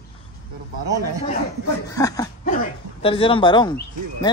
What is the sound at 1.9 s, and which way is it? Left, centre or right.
A man's voice, centre.